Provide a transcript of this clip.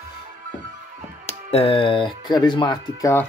Carismatica.